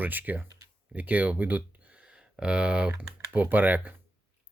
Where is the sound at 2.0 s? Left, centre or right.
Centre.